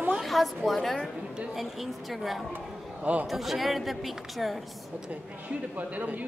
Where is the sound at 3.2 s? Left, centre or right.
Centre.